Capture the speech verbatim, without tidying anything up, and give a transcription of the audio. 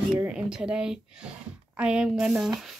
Here, and today I am gonna